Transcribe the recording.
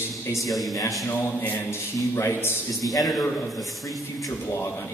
ACLU National, and he writes, is the editor of the Free Future blog on